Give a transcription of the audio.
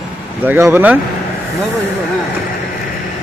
জায়গা হবে না? হ্যাঁ।